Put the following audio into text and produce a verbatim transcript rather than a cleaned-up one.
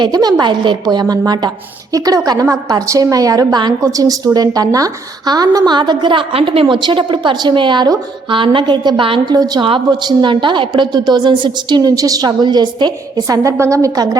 అయితే మేము బయలుదేరిపోయామన్నమాట. ఇక్కడ ఒక అన్న మాకు పరిచయం అయ్యారు, bank coaching student అన్న. ఆ అన్న మా దగ్గర అంటే మేము వచ్చేటప్పుడు పరిచయం అయ్యారు. ఆ అన్నకైతే బ్యాంక్లో జాబ్ వచ్చిందంట. ఎప్పుడో two thousand sixteen నుంచి స్ట్రగుల్ చేస్తే. ఈ సందర్భంగా మీకు కంగ్రా.